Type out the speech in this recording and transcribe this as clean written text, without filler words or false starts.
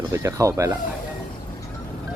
เราก็จะเข้าไปละ